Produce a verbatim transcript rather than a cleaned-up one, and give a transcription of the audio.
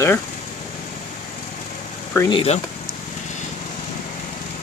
There. Pretty neat, huh?